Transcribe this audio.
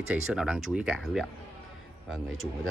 Chảy xước nào đáng chú ý cả quý vị ạ. Và người chủ người ta.